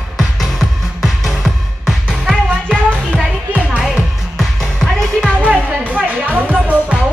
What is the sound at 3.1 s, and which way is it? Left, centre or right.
Music, centre.